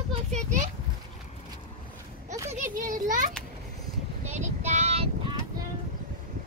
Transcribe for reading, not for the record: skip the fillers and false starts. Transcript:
Poşeti. Nasıl gidiyorlar? Delikten.